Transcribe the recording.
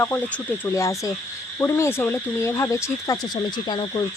সকলে ছুটে চলে আসে। উর্মি এসে বলে, তুমি এভাবে চিৎকার চেঁচামেচি কেন করছো?